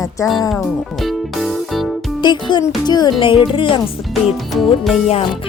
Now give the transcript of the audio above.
เจ้า ตี้ขึ้นจื้อในเรื่องสตรีทฟู้ดในยามค